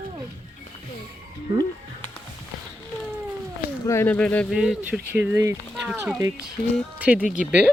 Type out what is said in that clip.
Hı? Burayı böyle bir Türkiye'deki Teddy gibi.